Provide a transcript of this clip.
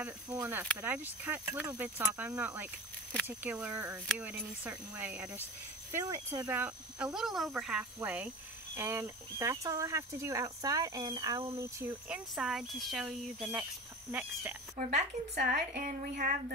Have it full enough, but I just cut little bits off. I'm not like particular or do it any certain way. I just fill it to about a little over halfway, and that's all I have to do outside, and I will meet you inside to show you the next step. We're back inside and we have the